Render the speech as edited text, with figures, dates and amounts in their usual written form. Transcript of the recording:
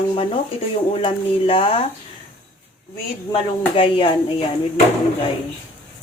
Manok, ito yung ulam nila with malunggay yan. Ayan, with malunggay.